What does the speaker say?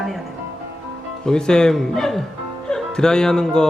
해야 돼요. 로미쌤 드라이 하는 거.